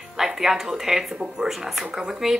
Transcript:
Like the Untold Tales, the book version Ahsoka with me.